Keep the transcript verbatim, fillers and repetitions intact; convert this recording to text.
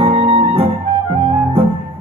(no speech)